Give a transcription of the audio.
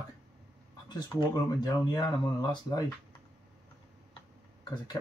I'm just walking up and down here and I'm on the last life. Because I kept